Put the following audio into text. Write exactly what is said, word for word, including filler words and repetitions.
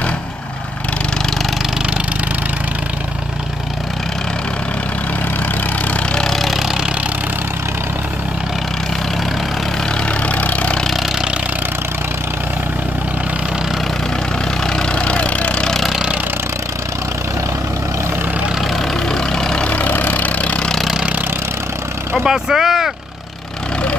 اوہ بس۔